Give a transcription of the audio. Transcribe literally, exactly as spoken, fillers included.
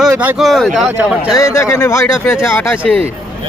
ওই ভাই কই? এই দেখেন, এই ভাইটা পেয়েছে আঠাশি।